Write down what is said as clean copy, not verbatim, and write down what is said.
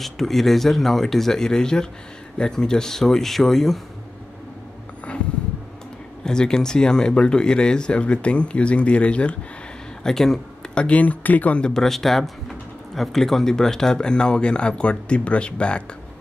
To eraser, now it is a eraser. Let me just show you. As you can see, I'm able to erase everything using the eraser. I can again click on the brush tab. I've clicked on the brush tab and now again I've got the brush back.